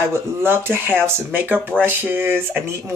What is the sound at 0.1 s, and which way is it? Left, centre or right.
Speech, right.